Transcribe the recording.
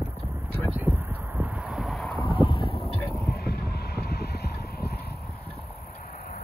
20. 10.